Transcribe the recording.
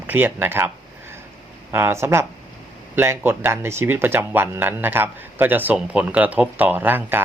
เครียดนะครับ สำหรับ แรงกดดันในชีวิตประจำวันนั้นนะครับ ก็จะส่งผลกระทบต่อร่างกาย